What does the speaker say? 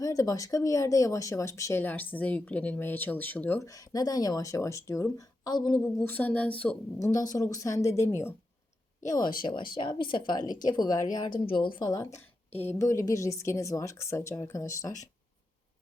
De başka bir yerde yavaş yavaş bir şeyler size yüklenilmeye çalışılıyor. Neden yavaş yavaş diyorum? Al bunu, bu senden, bundan sonra bu sende demiyor. Yavaş yavaş ya bir seferlik yapıver, yardımcı ol falan. Böyle bir riskiniz var kısaca arkadaşlar.